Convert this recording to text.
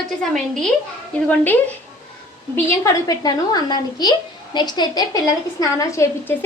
వచ్చేసామండి. ఇదిగోండి బియ్యం కడుగు పెట్టినాను అన్నానికి. నెక్స్ట్ అయితే పిల్లలకి స్నానాలు చేపించేసి.